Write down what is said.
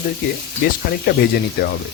বেশ খানিকটা ভেজে নিতে হবে।